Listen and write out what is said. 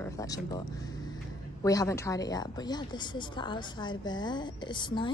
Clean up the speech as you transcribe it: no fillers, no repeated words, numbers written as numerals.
Reflection, but we haven't tried it yet. But yeah, this is the outside of it. It's nice.